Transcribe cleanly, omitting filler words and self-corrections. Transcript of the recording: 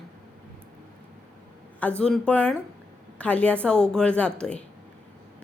अजून पण खाली असा ओघळ जातोय.